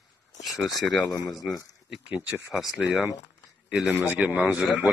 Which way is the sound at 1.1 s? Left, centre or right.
Left.